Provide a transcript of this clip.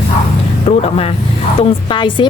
รูดออกมา ตรงปลายซิป